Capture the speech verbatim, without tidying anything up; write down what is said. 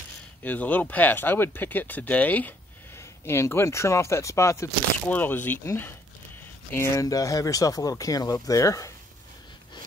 is a little past. I would pick it today and go ahead and trim off that spot that the squirrel has eaten and uh, have yourself a little cantaloupe there.